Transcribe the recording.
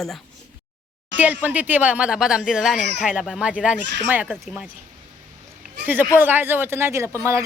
तेल पण देते बा मला, बदाम दिलं राणीने खायला. बा माझी राणी किती माया करते माझी. तिचं पोरग आहे जवळ तर नाही दिलं, पण मला.